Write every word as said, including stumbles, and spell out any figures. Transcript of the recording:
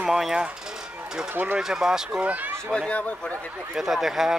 म यहाँ यो पुल रहेछ बाँसको भने यता देखाएन।